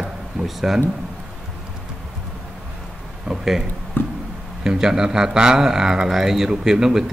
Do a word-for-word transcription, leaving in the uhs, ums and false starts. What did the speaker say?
មួយសិន។ OK ខ្ញុំចង់ដឹងថាតើអាកន្លែងរូបភាពហ្នឹងវា។